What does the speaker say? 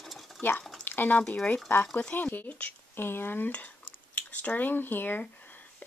Yeah, and I'll be right back with hand page. And starting here.